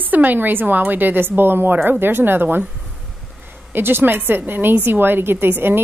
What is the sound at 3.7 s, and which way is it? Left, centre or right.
A woman's voice, right.